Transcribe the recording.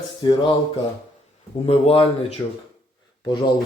Стиралка, умивальничок. Пожалуйста.